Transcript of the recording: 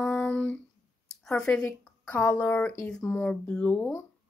Her favorite color is more blue.